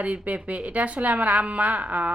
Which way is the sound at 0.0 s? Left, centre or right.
Right.